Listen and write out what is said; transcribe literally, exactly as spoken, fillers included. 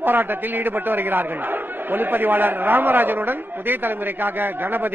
போராட்டத்தில் ஈடுபட்டு வருகிறார்கள். ஒளிப்பதிவாளர் ராமராஜனுடன் புதிய தலைமுறைக்காக கணபதி.